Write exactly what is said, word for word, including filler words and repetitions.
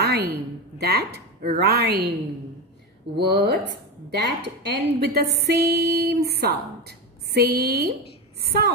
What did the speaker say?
Rhyme, that rhyme. Words that end with the same sound. Same sound.